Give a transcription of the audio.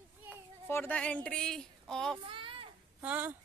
For the entry of, हाँ।